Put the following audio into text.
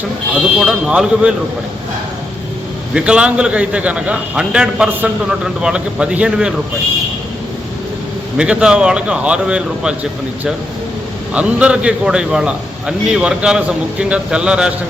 అది కూడా 4,000 రూపాయలు. వికలాంగులకైతే కనుక 100% ఉన్నటువంటి వాళ్ళకి 15,000 రూపాయలు, మిగతా వాళ్ళకి 6,000 రూపాయలు చొప్పున ఇచ్చారు. అందరికీ కూడా ఇవాళ అన్ని వర్గాల, ముఖ్యంగా తెల్ల రేషన్.